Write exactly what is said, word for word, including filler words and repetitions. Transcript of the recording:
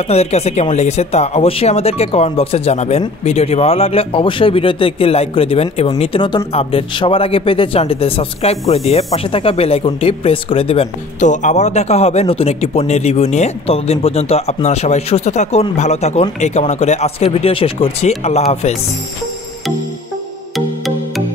আপনাদের কাছে কেমন লেগেছে তা অবশ্যই আমাদেরকে কমেন্ট বক্সে জানাবেন। ভিডিওটি ভালো লাগলে অবশ্যই ভিডিওতে একটি লাইক করে দিবেন এবং নিত্য নতুন আপডেট সবার আগে পেতে চ্যানেলটিতে সাবস্ক্রাইব করে দিয়ে পাশে থাকা বেল আইকনটি প্রেস করে দিবেন। তো আবারও দেখা হবে নতুন একটি পণ্যের রিভিউ নিয়ে। ততদিন পর্যন্ত আপনারা সবাই সুস্থ থাকুন, ভালো থাকুন, এই কামনা করে আজকের ভিডিও শেষ করছি। আল্লাহ হাফেজ।